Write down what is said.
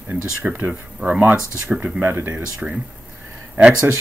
and descriptive, or a mod's descriptive metadata stream. Access